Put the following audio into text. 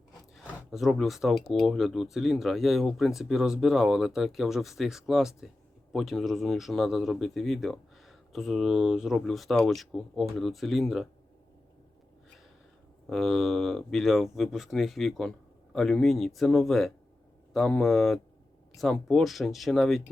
Зроблю вставку огляду циліндра. Я його, в принципі, розбирав, але так як я вже встиг скласти, потім зрозумів, що треба зробити відео, то зроблю вставочку огляду циліндра. Біля випускних вікон алюміній. Це нове. Там сам поршень ще навіть.